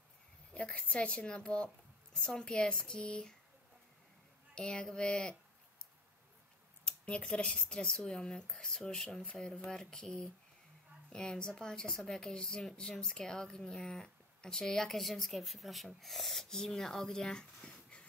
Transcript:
Jak chcecie, no bo są pieski i jakby niektóre się stresują, jak słyszą fajerwerki. Nie wiem, zapalcie sobie jakieś rzymskie ognie, znaczy jakieś rzymskie, przepraszam, zimne ognie.